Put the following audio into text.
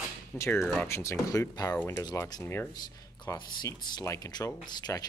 Interior options include power windows, locks and mirrors, cloth seats, light controls, traction.